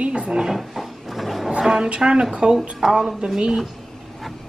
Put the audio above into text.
Seasoning. So I'm trying to coat all of the meat.